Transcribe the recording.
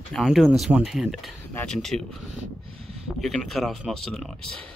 Now I'm doing this one-handed. Imagine two. You're going to cut off most of the noise.